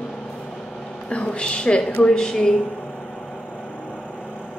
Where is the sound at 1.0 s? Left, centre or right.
Left.